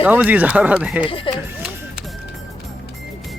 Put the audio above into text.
야무지게 잘하네.